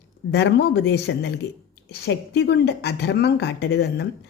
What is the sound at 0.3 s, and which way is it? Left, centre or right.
Speech, left.